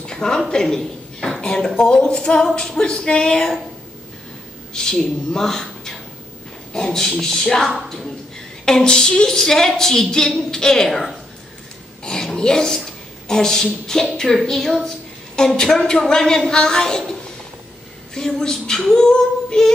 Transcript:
Company and old folks was there. She mocked 'em and she shocked 'em and she said she didn't care. And yes, as she kicked her heels and turned to run and hide, there was two big